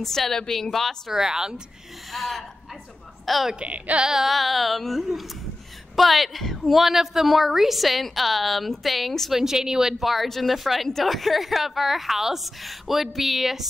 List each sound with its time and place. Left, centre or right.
0.0 s a woman's voice: centre
1.1 s speech: centre
2.1 s a woman's voice: centre
3.5 s speech: right
4.0 s a woman's voice: centre
9.3 s a woman's voice: centre